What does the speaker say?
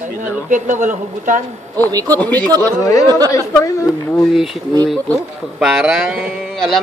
Lupit na walang hugutan. Oh, umikot, umikot. Ayan, ayos pa rin. Buwisit, umikot pa. Parang alam.